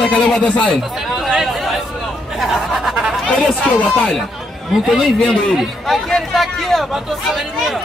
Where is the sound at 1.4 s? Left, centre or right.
Centre.